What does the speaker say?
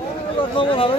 9 মণ হবে।